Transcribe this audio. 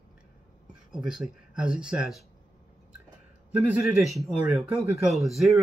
Obviously, as it says. Limited edition Oreo Coca-Cola Zero.